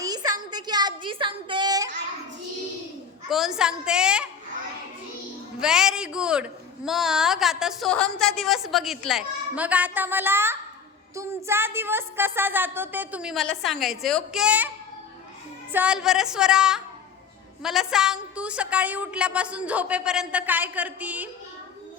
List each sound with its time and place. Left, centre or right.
0.0 s a sound: centre
3.2 s a woman's voice: centre
5.5 s a woman's voice: centre
15.7 s a woman's voice: centre